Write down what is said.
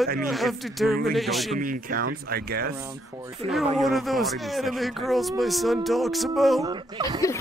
I mean, have determination. Dopamine counts, I guess. You're one of those anime girls my son talks about.